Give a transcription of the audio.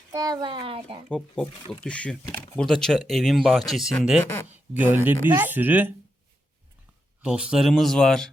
Da vardı. Hop hop hop düşüyor. Burada evin bahçesinde gölde bir sürü dostlarımız var.